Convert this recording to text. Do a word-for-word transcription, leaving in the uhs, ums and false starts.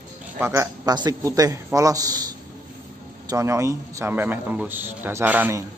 Pakai plastik putih polos. Conyoi sampai meh tembus dasaran nih.